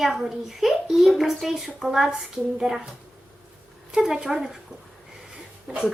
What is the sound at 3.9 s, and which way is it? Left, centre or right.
Speech, centre.